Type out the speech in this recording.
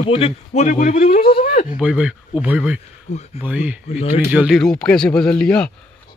वो देख, वो देख, वो देख, वो देख, वो देख। ओ भाई भाई, ओ भाई भाई भाई, इतनी जल्दी रूप कैसे बदल लिया?